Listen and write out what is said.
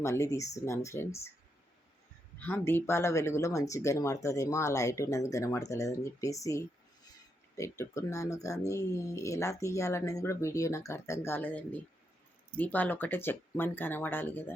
మళ్ళీ తీస్తున్నాను ఫ్రెండ్స్. దీపాల వెలుగులో మంచిగా కనబడుతుందేమో, ఆ లైట్ ఉన్నది కనబడతలేదని చెప్పేసి పెట్టుకున్నాను. కానీ ఎలా తీయాలనేది కూడా వీడియో నాకు అర్థం కాలేదండి. దీపాలు ఒకటే చెక్మని కనబడాలి కదా.